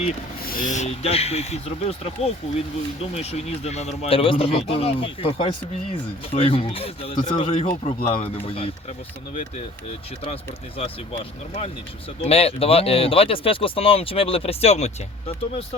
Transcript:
Дядько, який зробив страховку, він думає, що він їздить на нормальній Ти робив страховку? То хай собі їздить, що йому. Ну, хай собі їздить, але То це вже його проблеми, не мої. Так, треба встановити, чи транспортний засіб ваш нормальний, чи все добре. Ми давайте спочатку встановимо, чи ми були пристьобнуті. Та то ми.